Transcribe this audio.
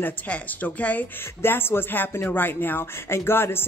Attached, okay? That's what's happening right now. And God is